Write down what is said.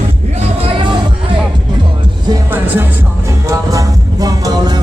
โยกไปโยกไป ที่มันช่างช่องความรักความเมาแล้ว